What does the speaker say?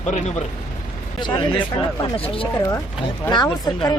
ಬರ್ರಿ, ನೀವು ಬರ್ರಿ. ಶಾಲೆಯಲ್ಲಿ ಸಣ್ಣಪ್ಪ ಅನ್ನೋ ಶಿಕ್ಷಕರು. ನಾವು ಸರ್ಕಾರಿ.